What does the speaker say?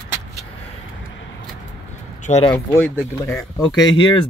Try to avoid the glare. Okay, here's